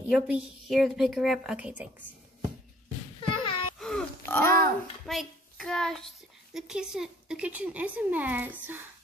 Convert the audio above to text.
You'll be here to pick her up? Okay, thanks. Hi. Oh my gosh, the kitchen is a mess.